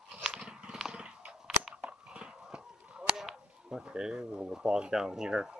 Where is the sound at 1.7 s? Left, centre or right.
Right.